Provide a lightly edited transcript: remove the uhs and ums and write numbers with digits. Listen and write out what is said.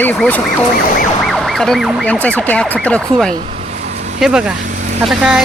होऊ शकतो, कारण यांच्यासाठी हा खतरा खूप आहे. हे बघा आता काय.